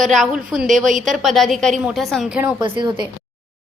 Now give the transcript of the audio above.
राहुल फुंदे व इतर पदाधिकारी मोठ्या संख्येने उपस्थित होते.